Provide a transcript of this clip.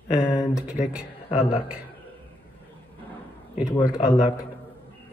And click unlock. It work unlock.